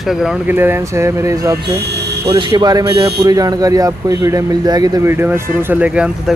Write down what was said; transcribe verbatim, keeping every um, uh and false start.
इसका ground clearance है मेरे हिसाब से। और इसके बारे में जो है पूरी जानकारी आपको इस वीडियो में मिल जाएगी, तो वीडियो में शुरू से लेकर अंत तक।